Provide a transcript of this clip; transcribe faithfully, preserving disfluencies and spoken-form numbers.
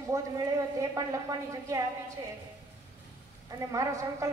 બોધ મેળવ્યો તે પણ લખવાની જગ્યા આપી છે. અને મારો સંકલ્પ.